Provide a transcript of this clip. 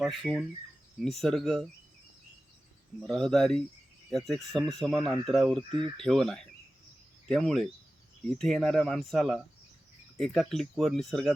पासून निसर्ग, रहदारी याचं एक समसमान अंतरावरती ठेवण आहे. त्यामुळे इथे येणाऱ्या माणसाला एका क्लिकवर निसर्गात.